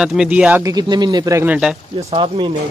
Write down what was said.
में दिया, आगे कितने महीने प्रेग्नेंट है? ये 7 महीने।